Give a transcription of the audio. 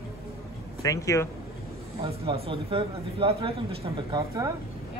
Thank you. Alles klar, so die Flatrate und die Stempelkarte.